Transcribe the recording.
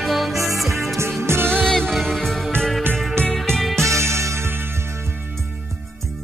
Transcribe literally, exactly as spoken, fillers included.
ကိုစိတ်တွေနွမ်းနေ။